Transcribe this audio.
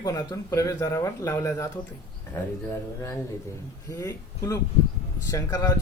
कोणातून प्रवेशद्वारावर लावल्या जात होते. हरिद्वारवरून आणले ते. हे कुलूप शंकरराव.